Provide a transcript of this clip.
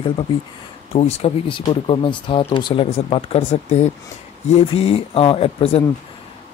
Puppy. तो इसका भी किसी को रिक्वायरमेंट्स था तो सेलर के साथ बात कर सकते हैं। ये भी एट प्रेजेंट।